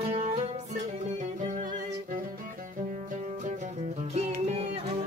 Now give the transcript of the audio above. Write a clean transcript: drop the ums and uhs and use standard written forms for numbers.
Seni der. Kimi.